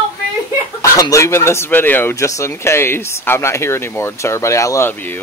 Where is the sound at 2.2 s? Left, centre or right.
Left.